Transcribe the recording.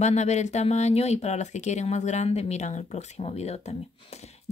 Van a ver el tamaño y para las que quieren más grande, miran el próximo video también.